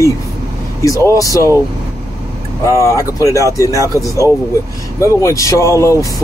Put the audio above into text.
He's also, I can put it out there now because it's over with. Remember when Charlo